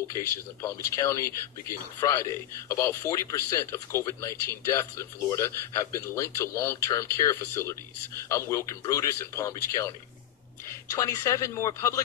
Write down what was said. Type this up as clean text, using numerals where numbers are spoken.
Locations in Palm Beach County beginning Friday. About 40% of COVID-19 deaths in Florida have been linked to long-term care facilities. I'm Wilkin Brutus in Palm Beach County. 27 more public